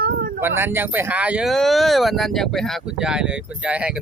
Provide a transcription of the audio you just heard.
วันนั้นยังไปหาเยอะวันนั้นยังไปหาคุณยายเลย คุณยายให้